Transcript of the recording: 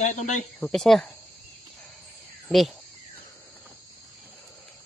Umpis nga. B.